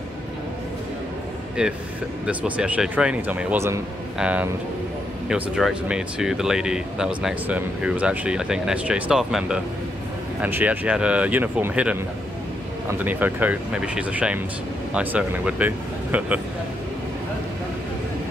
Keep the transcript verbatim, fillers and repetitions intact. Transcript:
If this was the S J train, he told me it wasn't, and he also directed me to the lady that was next to him, who was actually, I think, an S J staff member, and she actually had her uniform hidden underneath her coat. Maybe she's ashamed. I certainly would be.